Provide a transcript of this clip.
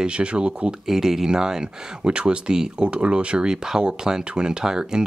Jaeger-LeCoultre 889, which was the haute horlogerie power plant to an entire industry.